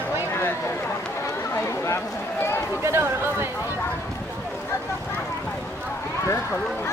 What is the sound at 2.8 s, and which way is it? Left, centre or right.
Speech, right.